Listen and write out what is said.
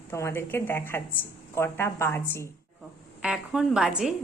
তোমাদেরকে দেখাচ্ছি কটা বাজে। এখন বাজে।